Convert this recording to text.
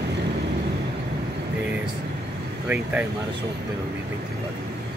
Es 30 de marzo de 2024.